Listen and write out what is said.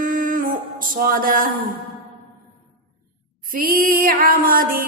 مؤصدة. في عمد.